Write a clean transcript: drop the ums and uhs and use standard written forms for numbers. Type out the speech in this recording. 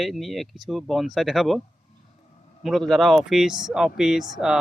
নিয়ে কিছু বনসাই দেখাবো। মূলত যারা অফিস অফিস।